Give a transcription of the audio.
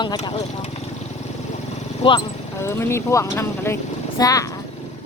งเขาจะเอิ้นเนาะ พ่วง เออ มันมีพ่วงนำกันเลยซ่า